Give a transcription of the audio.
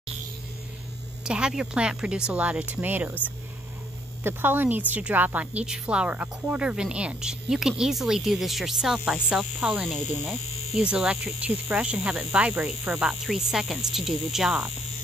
To have your plant produce a lot of tomatoes, the pollen needs to drop on each flower 1/4 of an inch. You can easily do this yourself by self-pollinating it. Use electric toothbrush and have it vibrate for about 3 seconds to do the job.